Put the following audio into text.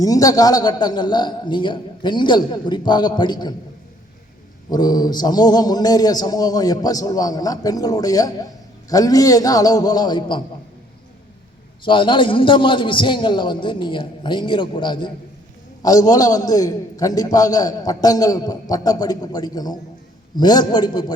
இந்த காலகட்டங்களில் நீங்கள் பெண்கள் குறிப்பாக படிக்கணும். ஒரு சமூகம் முன்னேறிய சமூகம் எப்போ சொல்வாங்கன்னா பெண்களுடைய கல்வியை தான் அளவுகோலாக வைப்பாங்க. ஸோ அதனால் இந்த மாதிரி விஷயங்களில் வந்து நீங்கள் மயங்கிடக்கூடாது. அதுபோல் வந்து கண்டிப்பாக பட்டப்படிப்பு படிக்கணும், மேற்படிப்பு.